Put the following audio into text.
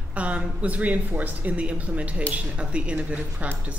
Was reinforced in the implementation of the Innovative Practice.